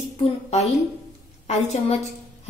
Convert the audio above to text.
Spoon oil, आधी चम्मच।